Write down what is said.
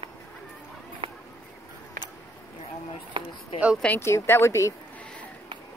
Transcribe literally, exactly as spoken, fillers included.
You're almost to the step. Oh, thank you. That would be.